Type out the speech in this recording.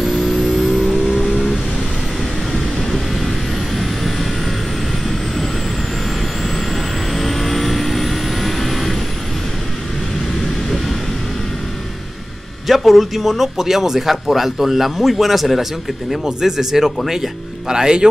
Ya por último, no podíamos dejar por alto la muy buena aceleración que tenemos desde cero con ella. Para ello,